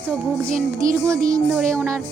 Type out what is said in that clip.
ভুগছেন দীর্ঘদিন ধরে ওনার।